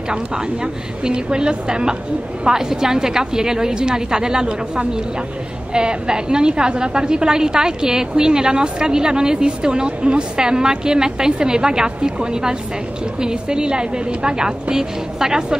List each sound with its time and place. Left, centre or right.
1.0 s a woman's voice: right